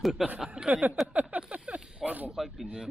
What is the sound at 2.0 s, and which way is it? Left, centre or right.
Snake, right.